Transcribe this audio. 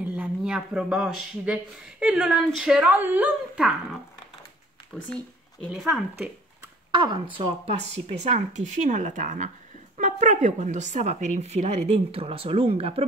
Nella mia proboscide e lo lancerò lontano. Così Elefante avanzò a passi pesanti fino alla tana, ma proprio quando stava per infilare dentro la sua lunga